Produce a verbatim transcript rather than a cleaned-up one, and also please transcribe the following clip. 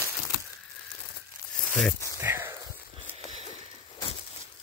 Sette.